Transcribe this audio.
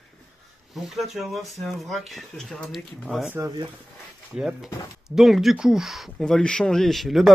Donc là, tu vas voir, c'est un vrac que je t'ai ramené qui pourra te servir. Yep. Donc du coup, on va lui changer le bas.